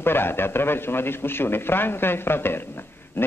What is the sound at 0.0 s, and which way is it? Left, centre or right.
Speech, left.